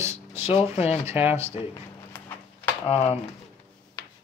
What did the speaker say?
So fantastic.